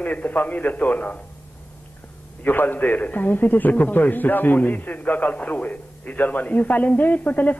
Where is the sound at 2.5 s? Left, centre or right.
Left.